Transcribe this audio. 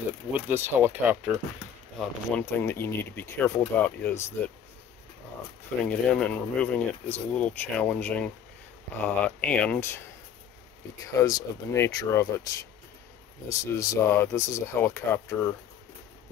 That with this helicopter, the one thing that you need to be careful about is that putting it in and removing it is a little challenging, and because of the nature of it, this is a helicopter.